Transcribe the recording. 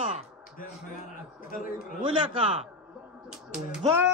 ولك.